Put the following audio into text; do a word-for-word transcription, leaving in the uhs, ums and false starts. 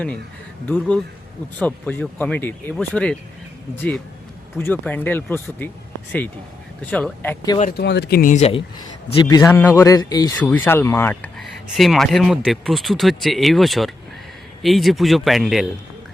নিন দুর্গা উৎসব পুজো কমিটির এবছরের যে পুজো প্যান্ডেল প্রস্তুতি সেইটি। তো চলো একেবারে তোমাদেরকে নিয়ে যাই যে বিধাননগরের এই সুবিশাল মাঠ, সেই মাঠের মধ্যে প্রস্তুত হচ্ছে এই বছর এই যে পুজো প্যান্ডেল।